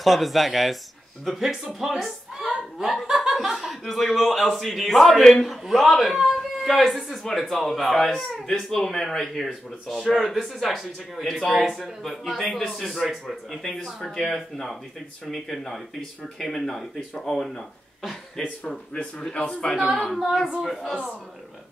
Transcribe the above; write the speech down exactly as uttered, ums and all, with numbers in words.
Club is that, guys? The Pixel Punks. Robin. There's like a little L C D Robin! screen. Robin! Robin! Guys, this is what it's all about. Guys, this little man right here is what it's all about. Sure, this is actually technically Dick It's all Grayson, but You think this is Tim Drake's where it's at. You think this is for Gareth? No. Do you think this is for Mika? No. You think it's for Cayman? No. You think it's for Owen? No. It's for it's for El This is not a Spider-Man. Marvel It's for El film. Spider-Man.